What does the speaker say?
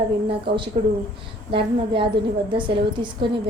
విన్న కౌశికుడు ధర్మవ్యాధుని వద్ద సెలవు తీసుకొని.